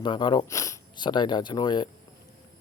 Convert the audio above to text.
မှာကတော့ဆက်တိုက်တာကျွန်တော်ရဲ့။